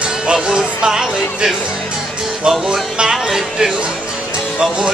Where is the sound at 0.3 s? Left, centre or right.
Centre.